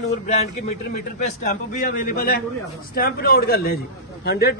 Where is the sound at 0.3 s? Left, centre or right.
Left.